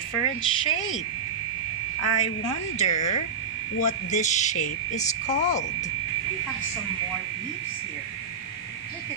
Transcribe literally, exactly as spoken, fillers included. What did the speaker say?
Different shape. I wonder what this shape is called. We have some more leaves here. Look at